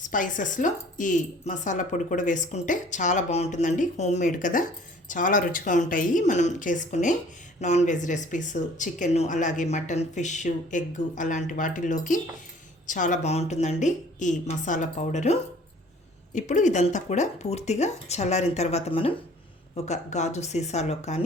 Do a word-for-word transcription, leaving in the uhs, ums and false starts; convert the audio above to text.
స్పైసెస్లో ఈ మసాలా పొడి కూడా వేసుకుంటే చాలా బాగుంటుందండి. హోమ్ మేడ్ కదా, చాలా రుచిగా ఉంటాయి మనం చేసుకునే non veg recipes. Chicken అలాగే mutton, fish, egg అలాంటి వాటిల్లోకి చాలా బాగుంటుందండి ఈ మసాలా పౌడరు. ఇప్పుడు ఇదంతా కూడా పూర్తిగా చల్లారిన తర్వాత మనం ఒక గాజు సీసాలో కానీ.